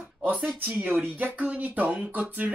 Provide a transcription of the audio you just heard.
おせちより逆に豚骨。